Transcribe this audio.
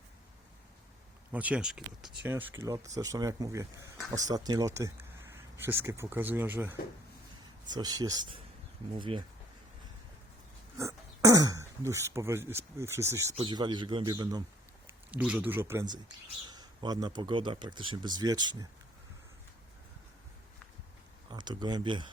No ciężki lot, ciężki lot. Zresztą jak mówię, ostatnie loty wszystkie pokazują, że coś jest, mówię, już wszyscy się spodziewali, że gołębie będą dużo, dużo prędzej. Ładna pogoda, praktycznie bezwietrznie. A to gołębie.